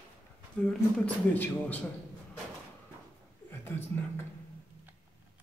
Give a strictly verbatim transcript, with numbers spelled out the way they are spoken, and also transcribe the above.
Наверное, подсвечивался этот знак.